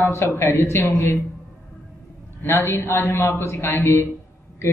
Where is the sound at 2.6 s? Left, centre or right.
Left.